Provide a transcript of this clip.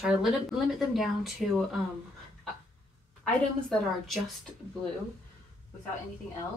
Try to limit them down to items that are just blue without anything else.